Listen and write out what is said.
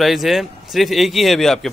Price है, सिर्फ एक ही है अभी आपके।